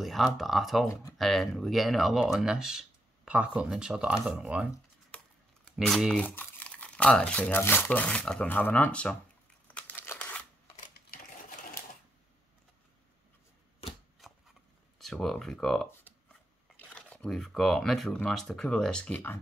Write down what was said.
Had that at all, and we're getting it a lot on this pack opening, so I don't know why. Maybe I actually have no clue. I don't have an answer. So what have we got? We've got Midfield Master Kubalewski and